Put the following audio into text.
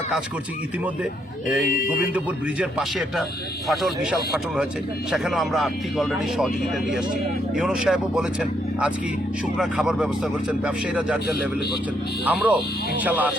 কাজ করছি। ইতিমধ্যে এই গোবিন্দপুর ব্রিজের পাশে একটা ফাটল, বিশাল ফাটল হয়েছে, সেখানেও আমরা আর্থিক অলরেডি সহযোগিতা দিয়ে আসছি। ইউনূস সাহেবও বলেছেন আজকে শুকনা খাবার ব্যবস্থা করছেন, ব্যবসায়ীরা যার যার লেভেলে করছেন। আমরাও ইনশাল্লাহ।